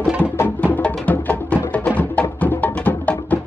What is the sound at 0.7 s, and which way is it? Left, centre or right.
Music, centre.